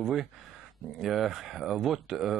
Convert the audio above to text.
Вы вот.